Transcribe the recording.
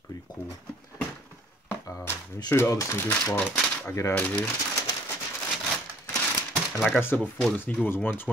Pretty cool. Let me show you the other sneakers before I get out of here. And like I said before, the sneaker was 120.